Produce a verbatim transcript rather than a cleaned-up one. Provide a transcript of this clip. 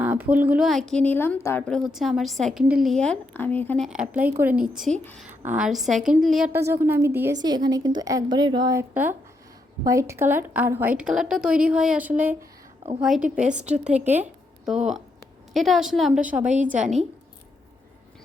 ফুলগুলো আঁকিয়ে নিলাম। তারপরে হচ্ছে আমার সেকেন্ড লেয়ার আমি এখানে অ্যাপ্লাই করে নিচ্ছি। আর সেকেন্ড লেয়ারটা যখন আমি দিয়েছি, এখানে কিন্তু একবারে র একটা হোয়াইট কালার, আর হোয়াইট কালারটা তৈরি হয় আসলে হোয়াইট পেস্ট থেকে, তো এটা আসলে আমরা সবাই জানি।